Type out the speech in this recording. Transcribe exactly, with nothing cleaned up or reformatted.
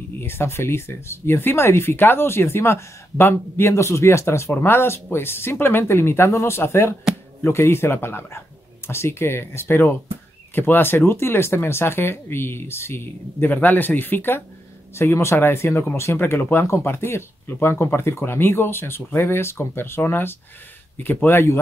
y están felices. Y encima edificados y encima van viendo sus vidas transformadas, pues simplemente limitándonos a hacer lo que dice la palabra. Así que espero que pueda ser útil este mensaje y si de verdad les edifica, seguimos agradeciendo como siempre que lo puedan compartir, lo puedan compartir con amigos, en sus redes, con personas y que pueda ayudar.